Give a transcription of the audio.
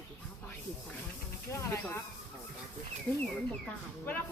เรื่องอะไรครับ นี่มันบ่กล้า เวลา